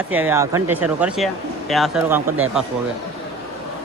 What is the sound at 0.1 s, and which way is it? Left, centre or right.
Speech, centre.